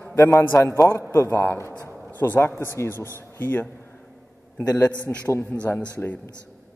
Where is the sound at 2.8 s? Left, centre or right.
Left.